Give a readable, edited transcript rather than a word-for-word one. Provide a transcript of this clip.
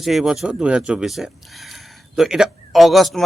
এই বছর 2024-এ। তো এটা অগস্ট।